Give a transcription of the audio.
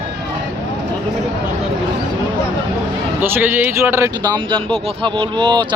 দর্শক, এই যে এই জোড়াটার একটু দাম জানবো, কথা বলবো।